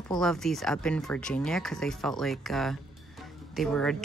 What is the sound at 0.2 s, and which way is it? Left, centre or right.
Speech, centre.